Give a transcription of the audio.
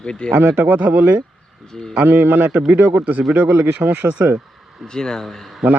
আমি একটা কথা বলি, আমি মানে একটা ভিডিও করতেছি, ভিডিও করলে কি সমস্যা আছে? জি না ভাই। মানে।